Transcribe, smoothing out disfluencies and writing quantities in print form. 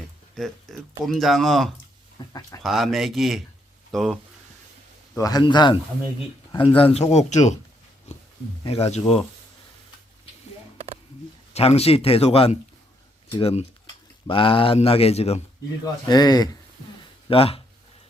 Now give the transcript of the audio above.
꼼장어, 과메기, 또 한산 과메기. 한산 소곡주 해가지고 장시 대소관 지금 만나게 지금 일과 예. 자.